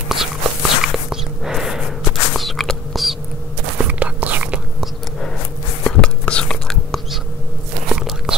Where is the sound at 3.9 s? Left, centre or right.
Centre.